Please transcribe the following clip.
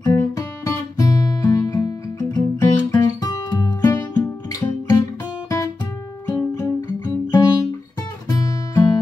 (no speech)